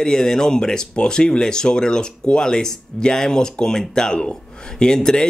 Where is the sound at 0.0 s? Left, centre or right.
Centre.